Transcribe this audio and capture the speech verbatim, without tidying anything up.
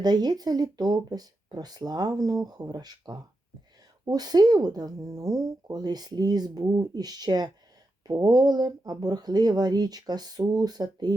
Передається літопис про славного Ховрашка. У сиву давнину, колись ліс був іще полем, а бурхлива річка Суса.